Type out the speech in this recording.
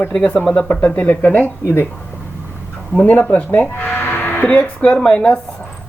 ಟ್ರಿಗ್ನೋಮೆಟ್ರಿಗೆ ಸಂಬಂಧಪಟ್ಟಂತೆ ಲೆಕ್ಕನೇ ಇದೆ. ಮುಂದಿನ ಪ್ರಶ್ನೆ, 3x square minus.